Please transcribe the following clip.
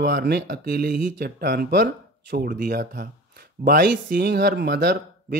ने अकेले ही चट्टान पर छोड़ दिया था। By seeing her mother.